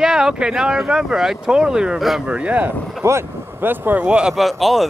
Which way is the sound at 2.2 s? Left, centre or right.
Right.